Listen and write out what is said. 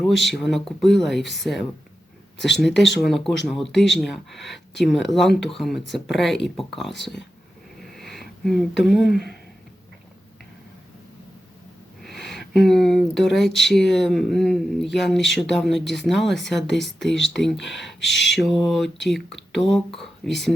Гроші, вона купила і все. Це ж не те, що вона кожного тижня тими лантухами це пре і показує. Тому, до речі, я нещодавно дізналася, десь тиждень, що TikTok.